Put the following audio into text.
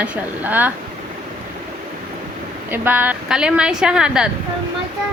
মাশাআল্লাহ। এবার কালেমায়ে শাহাদাত।